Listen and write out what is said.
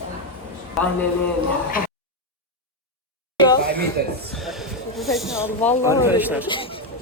Vallahi. Arkadaşlar.